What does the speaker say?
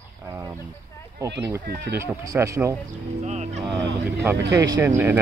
Opening with the traditional processional, there'll be the convocation, and